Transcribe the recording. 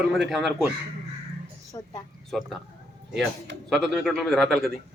मध्ये ठेवणार कोण? स्वतः. स्वतः. यस. स्वतः तुम्ही कंट्रोलमध्ये राहताल कधी?